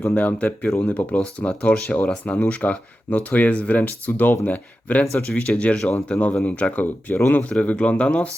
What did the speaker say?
Wyglądają te pioruny po prostu na torsie oraz na nóżkach. No to jest wręcz cudowne. W ręce oczywiście dzierży on te nowe nunchako piorunów, które wygląda no w